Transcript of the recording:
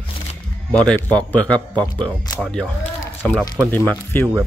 บ่ได้ปอกเปลือกครับ ปอกเปลือกออกข้อเดียว สำหรับคนที่มักฟีลแบบ